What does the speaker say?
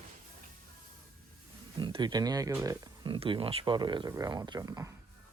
দুইটা নিয়ে গেলে 2 মাস পার হয়ে যাবে আমার জন্য।